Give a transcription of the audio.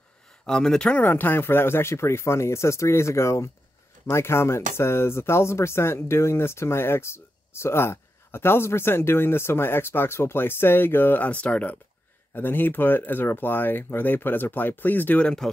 And the turnaround time for that was actually pretty funny. It says 3 days ago, my comment says, 1,000% doing this to my ex... So, 1,000% doing this so my Xbox will play Sega on startup. And then he put as a reply, or they put as a reply, please do it and post.